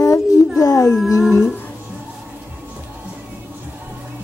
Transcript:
Love you, baby.